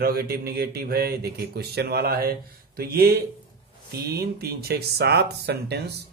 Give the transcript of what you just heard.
Interrogative negative है, देखिए question वाला है। तो ये 3 3 6 7 सेंटेंस।